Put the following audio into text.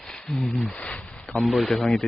간벌 대상이.